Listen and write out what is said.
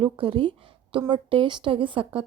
ಕರಿ ತುಂಬ ಟೇಸ್ಟಾಗಿ ಸಖತ್.